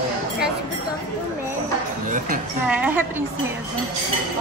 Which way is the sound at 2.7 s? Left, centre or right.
Centre.